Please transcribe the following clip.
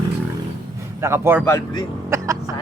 Naka 4 valve din.